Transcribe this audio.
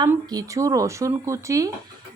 কিছু রসুন কুচি।